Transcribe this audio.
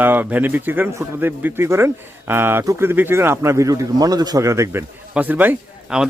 ভ্যানে বিক্রি করেন, ফুটপাতে বিক্রি করেন, টুকরিতে বিক্রি করেন, আপনার ভিডিওটি মনোযোগ সহকারে দেখবেন। বাসির ভাই, আমাদের।